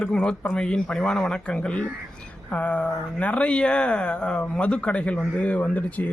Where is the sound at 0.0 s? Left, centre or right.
Left.